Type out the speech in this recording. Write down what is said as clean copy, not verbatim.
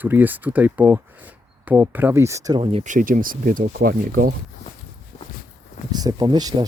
Który jest tutaj po prawej stronie. Przejdziemy sobie dookoła niego. Tak sobie pomyślę,